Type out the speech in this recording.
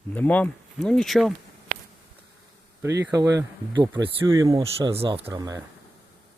Нема. Ну нічого. Приїхали, допрацюємо ще завтра ми.